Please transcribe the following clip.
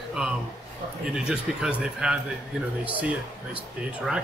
Just because they've had the, you know, they see it, they interact.